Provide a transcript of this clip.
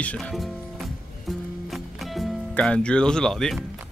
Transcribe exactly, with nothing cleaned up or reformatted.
史，感觉都是老店。